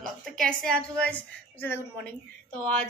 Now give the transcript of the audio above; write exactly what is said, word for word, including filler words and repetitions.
तो कैसे हैं आप सब गाइस? सबसे ज़्यादा गुड मॉर्निंग। तो आज।